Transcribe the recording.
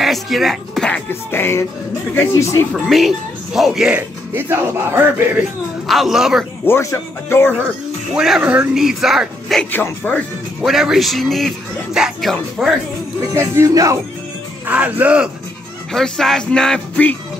Ask you that, Pakistan. Because you see, for me, oh yeah, it's all about her, baby. I love her, worship, adore her. Whatever her needs are, they come first. Whatever she needs, that comes first. Because you know, I love her size 9 feet.